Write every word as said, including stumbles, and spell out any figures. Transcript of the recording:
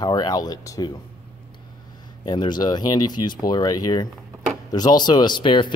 Power outlet two. And there's a handy fuse puller right here. There's also a spare